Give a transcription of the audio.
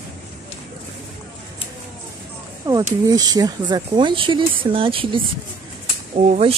Вот вещи закончились, начались овощи.